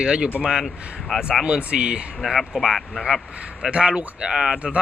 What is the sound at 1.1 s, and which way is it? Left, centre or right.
Speech, centre.